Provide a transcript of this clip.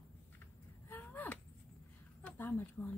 I don't know. Not that much blonde.